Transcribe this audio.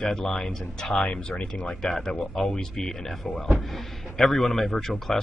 Deadlines and times or anything like that. That will always be an FOL. Every one of my virtual class